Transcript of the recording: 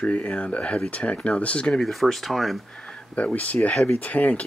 And a heavy tank. Now this is going to be the first time that we see a heavy tank.